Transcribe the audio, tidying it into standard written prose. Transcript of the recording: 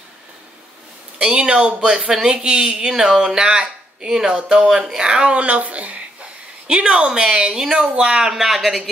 And you know, but for Nicki, you know, not, you know, throwing, I don't know if, you know, man, you know why I'm not gonna